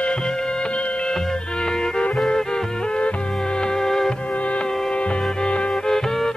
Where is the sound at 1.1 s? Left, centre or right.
Centre.